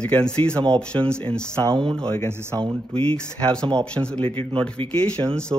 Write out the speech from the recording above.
You can see some options in sound, or you can see SoundTweaks have some options related to notifications. So